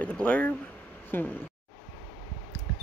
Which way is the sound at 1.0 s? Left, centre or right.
Left.